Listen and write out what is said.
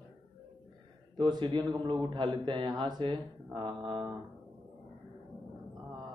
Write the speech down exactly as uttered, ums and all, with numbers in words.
तो सीडीएन को हम लोग उठा लेते हैं यहाँ से। आ, आ,